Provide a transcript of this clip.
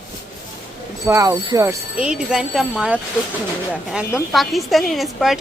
Wow viewers, এই ডিজাইনটা মারাত্মক সুন্দর দেখেন, একদম পাকিস্তানি ইন্সপায়ার্ড।